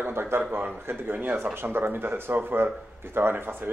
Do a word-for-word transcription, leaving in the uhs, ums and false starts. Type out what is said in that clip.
Contactar con gente que venía desarrollando herramientas de software que estaban en fase.